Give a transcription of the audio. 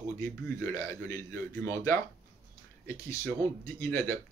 Au début du mandat et qui seront inadaptés.